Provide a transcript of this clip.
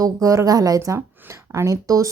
तो गर घालायचा आणि तो.